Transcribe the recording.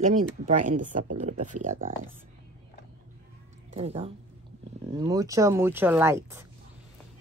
Let me brighten this up a little bit for you guys. There we go. Mucho, mucho light.